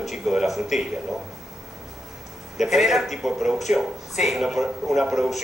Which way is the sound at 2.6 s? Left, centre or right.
Centre.